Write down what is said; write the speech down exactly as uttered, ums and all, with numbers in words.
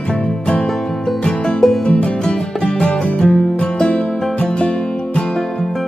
(no speech)